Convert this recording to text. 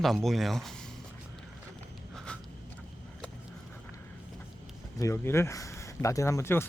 안 보이네요. 그래서 여기를 낮에 한번 찍었어요.